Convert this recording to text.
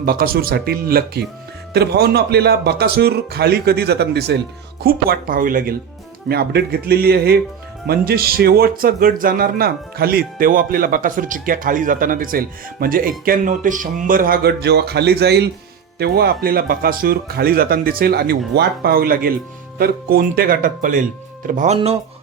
बकासूरसाठी lucky. तर भावांनो, आपल्याला बकासूर खाली कधी जाताना दिसेल, खूप वाट पाहावी लागेल. मी अपडेट घेतलेली आहे. म्हणजे शेवटचा गट जाणार ना खाली, तेव्हा आपल्याला बकासूर चिक्क्या खाली जाताना दिसेल. म्हणजे 91 ते 100 हा गट जेव्हा खाली जाईल, तेव्हा आपल्याला बकासूर खाली जाताना दिसेल आणि वाट पाहावी लागेल तर कोणत्या गटात पळेल. तर भावांनो.